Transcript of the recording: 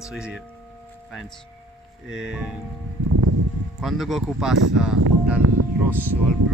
Di sì, penso. Quando Goku passa dal rosso al blu.